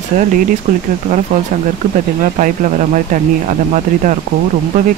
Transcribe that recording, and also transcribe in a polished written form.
Ladies குளிக்கிறதுக்கான falls அங்கே இருக்குது பார்த்தீங்களா, பைப்பில் வர மாதிரி தண்ணி அந்த மாதிரி தான் இருக்கும். ரொம்பவே.